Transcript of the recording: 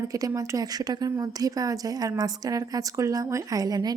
মার্কেটে মাত্র 100 টাকার মধ্যেই পাওয়া যায়। আর মাস্কারার কাজ করলাম ওই আইলাইনার।